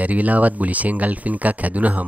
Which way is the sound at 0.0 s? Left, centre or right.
Right.